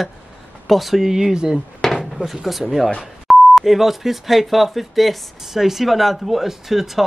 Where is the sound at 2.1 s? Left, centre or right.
Centre.